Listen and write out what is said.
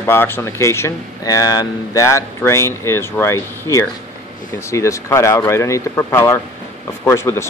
Box on the Caitian, and that drain is right here. You can see this cutout right underneath the propeller. Of course, with the